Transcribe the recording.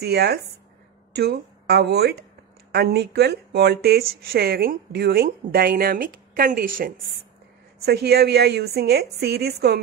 SCRs to avoid unequal voltage sharing during dynamic conditions. So here we are using a series